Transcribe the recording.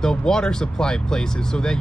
the water supply places so that